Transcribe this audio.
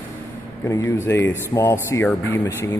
I'm going to use a small CRB machine.